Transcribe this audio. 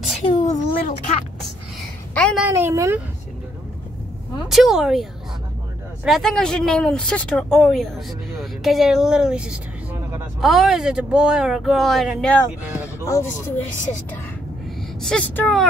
Two little cats. And I name him Two Oreos. But I think I should name him Sister Oreos, because they're literally sisters. Or is it a boy or a girl? I don't know. I'll just do a sister. Sister.